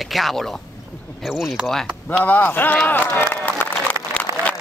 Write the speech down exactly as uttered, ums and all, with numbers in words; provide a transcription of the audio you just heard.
Cavolo, è unico, eh. Brava!